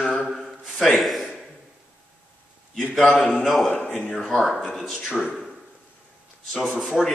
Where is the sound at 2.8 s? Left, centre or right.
Left.